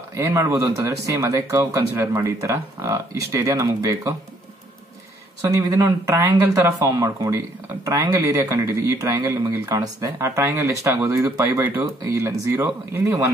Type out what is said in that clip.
ಏನ್ ಮಾಡ್ಬೋದು ಅಂತಂದ್ರೆ ಸೇಮ್ ಅದೇ ಕರ್ವ್ ಕನ್ಸಿಡರ್ ಮಾಡಿ, ಈ ತರ ಇಷ್ಟು ಏರಿಯಾ ನಮಗೆ ಬೇಕು. ಸೊ ನೀವು ಇದನ್ನ ಒಂದು ಟ್ರಯಾಂಗಲ್ ತರ ಫಾರ್ಮ್ ಮಾಡ್ಕೊಂಬಿಡಿ. ಟ್ರಯಾಂಗಲ್ ಏರಿಯಾ ಕಂಡುಹಿಡಿದು, ಈ ಟ್ರಯಾಂಗಲ್ ನಿಮಗೆ ಇಲ್ಲಿ ಕಾಣಿಸ್ತಿದೆ. ಆ ಟ್ರಯಾಂಗಲ್ ಎಷ್ಟಾಗ್ಬೋದು? ಇದು pi by 2, ಇಲ್ಲಿ 0, ಇಲ್ಲಿ 1.